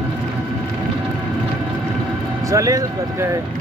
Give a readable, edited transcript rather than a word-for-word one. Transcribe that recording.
जले।